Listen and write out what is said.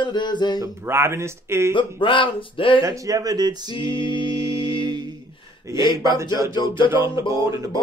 Senators aid. The bribingest aid. The bribingest aid that you ever did see. The aid by the judge, oh judge on the board, and the board.